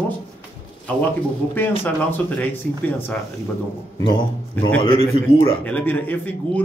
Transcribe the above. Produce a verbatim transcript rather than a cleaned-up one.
Awor ku bo pensa Landsloterij sin pensa riba Dongo. No, no, el a figura. El a bira e figura.